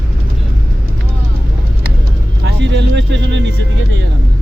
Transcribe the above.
কাশি railway স্টেশনের নিচের দিকে যাই আর আমরা।